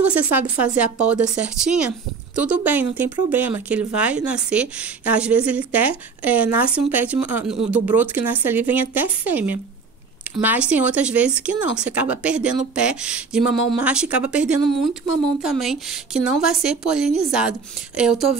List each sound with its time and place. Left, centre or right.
0.0 s speech: centre
1.1 s a woman's voice: right
1.6 s speech: centre